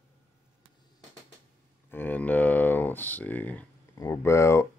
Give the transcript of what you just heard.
And let's see, we're about